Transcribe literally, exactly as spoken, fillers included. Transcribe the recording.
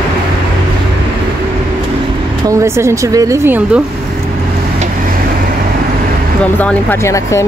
Vamos ver se a gente vê ele vindo. Vamos dar uma limpadinha na câmera.